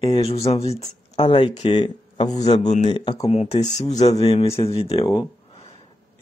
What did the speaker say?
Et je vous invite à liker, à vous abonner, à commenter si vous avez aimé cette vidéo.